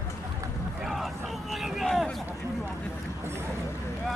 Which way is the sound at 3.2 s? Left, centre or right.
Right.